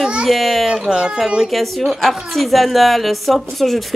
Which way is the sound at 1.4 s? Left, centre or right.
Centre.